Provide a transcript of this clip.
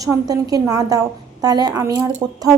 সন্তানকে না দাও, তাহলে আমি আর কোথাও।